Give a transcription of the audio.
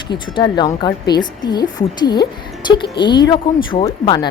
কিছুটা লঙ্কার পেস্ট দিয়ে ফুটিয়ে ঠিক এই রকম ঝোল বানানো।